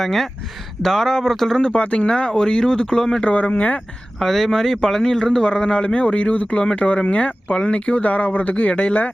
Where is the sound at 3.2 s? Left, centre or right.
Left.